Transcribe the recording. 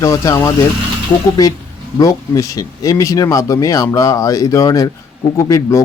এটা হচ্ছে আমাদের cocopeat block machine. এই মেশিনের মাধ্যমে আমরা এই ধরনের কোকোপিট ব্লক।